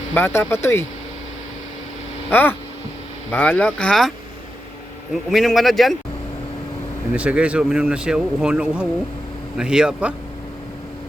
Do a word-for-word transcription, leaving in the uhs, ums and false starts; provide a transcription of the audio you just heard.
Bata pa to eh. Ah, bahala ka ha. Uminom ka na dyan. Ano siya guys, oh, uminom na siya. Oh, uhaw na uhaw oh. Nahiya pa.